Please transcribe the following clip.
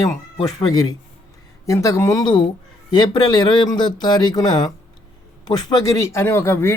పుష్పగిరి. ఇంతకుముందు ఏప్రిల్ 28వ తారీఖున పుష్పగిరి అని ఒక.